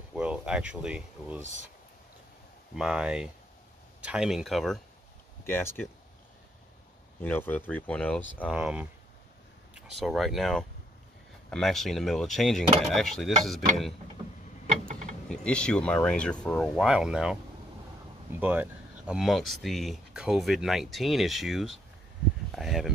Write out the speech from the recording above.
Well, actually, it was my timing cover gasket, you know, for the 3.0s. So right now, I'm actually in the middle of changing that. Actually, this has been an issue with my Ranger for a while now, but amongst the COVID-19 issues, I haven't